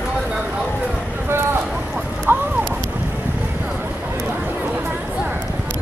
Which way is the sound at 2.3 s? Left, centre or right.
Right.